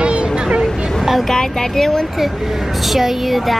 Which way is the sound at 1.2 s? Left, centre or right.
Centre.